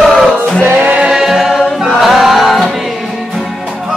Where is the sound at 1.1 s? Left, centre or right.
Centre.